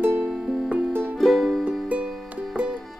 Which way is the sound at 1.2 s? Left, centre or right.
Centre.